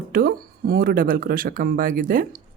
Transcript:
ಒಟ್ಟು 3 double crochet ಕಂಬಾಗಿದೆ.